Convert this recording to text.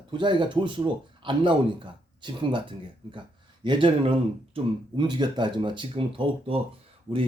도자기가 좋을수록 안 나오니까 진품 같은 게. 그러니까 예전에는 좀 움직였다 하지만 지금은 더욱더 우리.